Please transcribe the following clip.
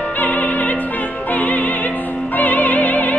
Mädchen, geh.